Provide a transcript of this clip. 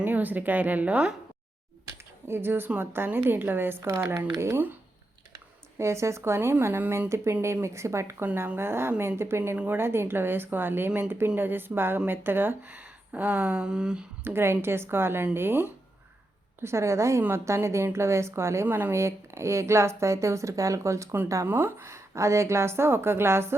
ఉసిరికాయలలో ఈ జ్యూస్ మొత్తాన్ని దీంట్లో వేసుకోవాలండి. వేసేసుకొని మనం మెంతిపిండి మిక్సీ పట్టుకున్నాం కదా, ఆ మెంతిపిండిని కూడా దీంట్లో వేసుకోవాలి. మెంతిపిండి వచ్చేసి బాగా మెత్తగా గ్రైండ్ చేసుకోవాలండి. చూసారు కదా, ఈ మొత్తాన్ని దీంట్లో వేసుకోవాలి. మనం ఏ ఏ గ్లాస్తో అయితే ఉసిరికాయలు కొలుచుకుంటామో అదే గ్లాస్తో ఒక గ్లాసు.